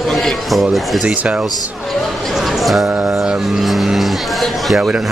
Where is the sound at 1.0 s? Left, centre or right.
Centre.